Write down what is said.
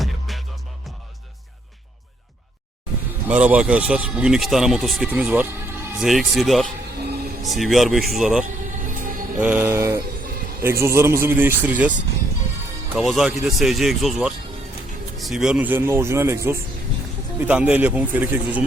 Merhaba arkadaşlar. Bugün iki tane motosikletimiz var. ZX-7R, CBR 500RR. Egzozlarımızı bir değiştireceğiz. Kawasaki'de SC egzoz var. CBR'ın üzerinde orijinal egzoz. Bir tane de el yapımı ferik egzozumuz.